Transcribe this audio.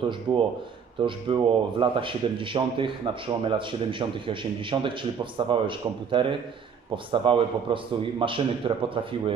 To już było w latach 70., na przełomie lat 70. i 80., czyli powstawały już komputery, powstawały po prostu maszyny, które potrafiły